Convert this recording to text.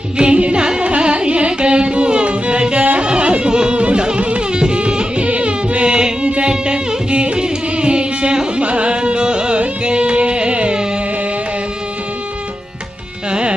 Vinayaka கூடஜாரூடம் Sri வெங்கடகிரீஷமாலோகயே.